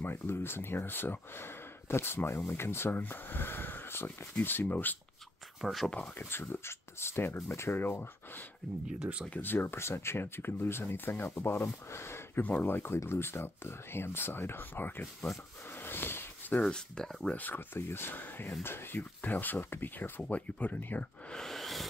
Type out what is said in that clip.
Might lose in here, so that's my only concern. It's like you see most commercial pockets are the standard material, and there's like a 0% chance you can lose anything out the bottom. You're more likely to lose it out the hand side pocket, but there's that risk with these, and you also have to be careful what you put in here.